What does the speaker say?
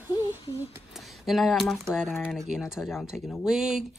Then I got my flat iron. Again, I told y'all I'm taking a wig.